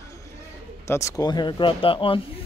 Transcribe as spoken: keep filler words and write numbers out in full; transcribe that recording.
That's cool here. Grab that one.